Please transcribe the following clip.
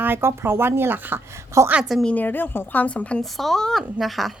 ก็เพราะว่าเนี่ยแหละค่ะ เขาอาจจะมีในเรื่องของความสัมพันธ์ซ้อนนะคะ